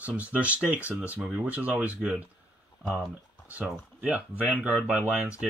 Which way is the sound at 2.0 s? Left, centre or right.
Centre.